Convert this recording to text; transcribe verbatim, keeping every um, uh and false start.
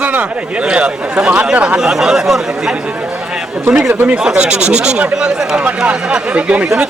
हात धरा, हात धरा. तुम्ही इकडे, तुम्ही इकडे. एक दोन मिनिटं.